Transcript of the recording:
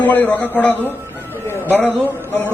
ರೊಕ್ಕ ಕೊಡೋದು, ಬರೋದು ನಮ್ಮ.